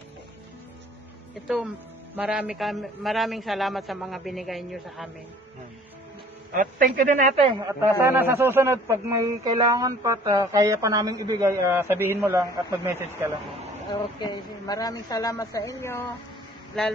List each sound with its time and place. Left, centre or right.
2.1 s a man's voice: centre
6.5 s a man's voice: right; by 13.3 s centre
14.2 s a woman's voice: centre